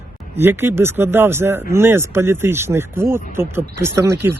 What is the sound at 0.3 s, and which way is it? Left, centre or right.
Speech, centre.